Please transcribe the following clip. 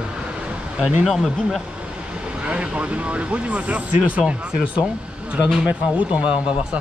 Un énorme boomer. Ouais, pour le bruit du moteur. C'est le son, c'est le son. Tu vas nous le mettre en route, on va voir ça.